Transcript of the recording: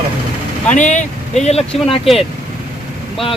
आणि हे जे लक्ष्मण हाके आहेत.